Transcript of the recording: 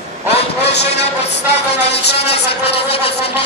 Odłożenia podstawy naliczania zakładowego funduszu.